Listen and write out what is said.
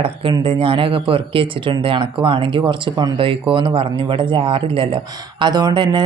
കിടക്കുന്നുണ്ട്, ഞാനൊക്കെ പെറുക്കി വെച്ചിട്ടുണ്ട്, എനക്ക് വേണമെങ്കിൽ കുറച്ച് കൊണ്ടുപോയിക്കോ എന്ന് പറഞ്ഞു. ഇവിടെ ജാറില്ലല്ലോ, അതുകൊണ്ട് തന്നെ.